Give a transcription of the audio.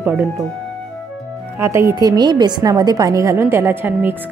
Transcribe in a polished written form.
पाडून पाहू. आता इथे मी बेसनामध्ये पाणी घालून त्याला छान मिक्स.